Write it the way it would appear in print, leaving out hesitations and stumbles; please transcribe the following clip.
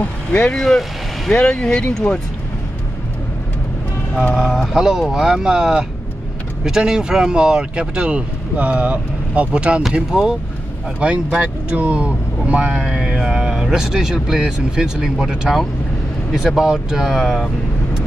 Where are you heading towards? Hello, I'm returning from our capital of Bhutan, Thimphu, going back to my residential place in Phuentsholing border town. It's about